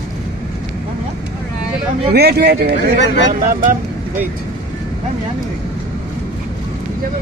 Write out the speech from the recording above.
Wait wait wait. Ma'am, ma'am, wait. Ma'am, यहाँ नहीं।